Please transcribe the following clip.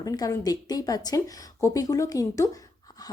কারণ দেখতেই পাচ্ছেন কপিগুলো কিন্তু